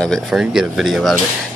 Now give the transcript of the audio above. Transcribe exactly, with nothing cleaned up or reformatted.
Of it, for you get a video out of it.